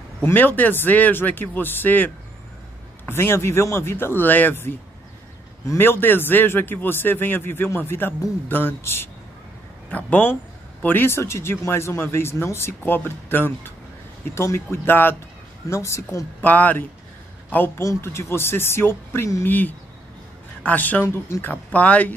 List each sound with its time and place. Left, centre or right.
0.2 s a man's voice: left
5.8 s a man's voice: left
14.3 s speech: left
16.3 s a man's voice: left
17.7 s speech: left
19.4 s a man's voice: left